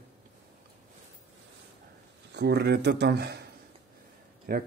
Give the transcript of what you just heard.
Kurde, to tam. Jak